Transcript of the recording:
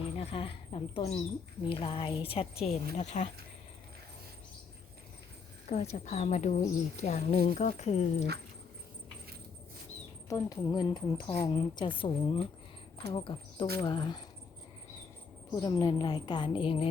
นะคะลำต้นมีลายชัดเจนนะคะ ก็จะพามาดูอีกอย่างหนึ่งก็คือ ต้นถุงเงินถุงทองจะสูงเท่ากับตัว ผู้ดำเนินรายการเองเลย